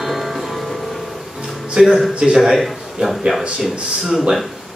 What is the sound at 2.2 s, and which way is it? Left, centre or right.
Speech, centre.